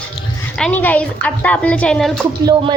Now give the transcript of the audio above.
आणि गाईज, आत्ता आपलं चॅनल खूप लो.